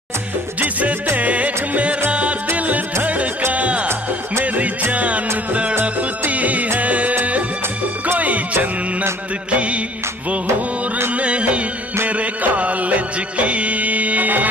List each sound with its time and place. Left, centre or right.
0.6 s music: right
4.9 s music: right
9.5 s music of bollywood: right
11.1 s music: right